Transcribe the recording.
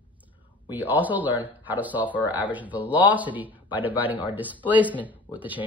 We also learned how to solve for our average velocity by dividing our displacement with the change.